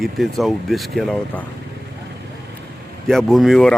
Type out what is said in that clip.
गीतेचा उपदेश केला होता. त्या भूमीवर.